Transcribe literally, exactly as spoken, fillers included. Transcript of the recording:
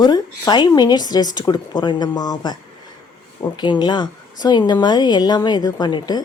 ஒரு five minutes rest கொடுக்க போகிறோம் இந்த மாவை, ஓகேங்களா? ஸோ இந்த மாதிரி எல்லாமே இது பண்ணிவிட்டு.